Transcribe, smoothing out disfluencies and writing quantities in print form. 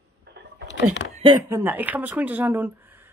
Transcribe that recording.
Nou, ik ga mijn schoentjes aan doen.